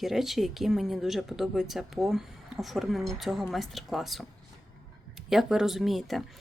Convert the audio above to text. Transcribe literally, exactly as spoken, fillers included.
Речі, які мені дуже подобаються по оформленню цього майстер-класу. Як ви розумієте,